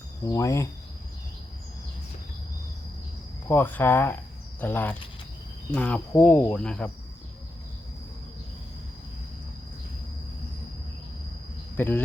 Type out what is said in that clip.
หวย พ่อค้าตลาด นาผู้นะครับ เป็น